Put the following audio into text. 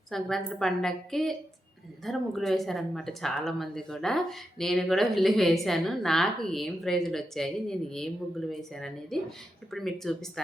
సంక్రాంతి పండగకి అందరూ ముగ్గులు వేశారనమాట చాలామంది కూడా. నేను కూడా వెళ్ళి వేశాను. నాకు ఏం ప్రైజులు వచ్చాయి, నేను ఏం ముగ్గులు వేశాను అనేది ఇప్పుడు మీకు చూపిస్తాను.